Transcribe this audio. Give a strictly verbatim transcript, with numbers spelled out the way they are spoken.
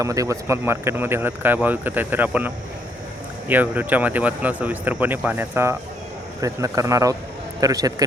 मध्ये वसमत मार्केटमध्ये हळद काय भाव विकत आहे, तर आपण या व्हिडिओच्या माध्यमातून सविस्तरपणे पाहण्याचा प्रयत्न करणार आहोत. तर शेतकरी.